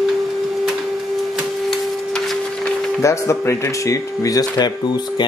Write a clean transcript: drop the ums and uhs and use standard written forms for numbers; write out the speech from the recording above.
That's the printed sheet. We just have to scan.